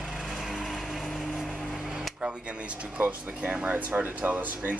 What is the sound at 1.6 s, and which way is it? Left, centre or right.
Music, centre.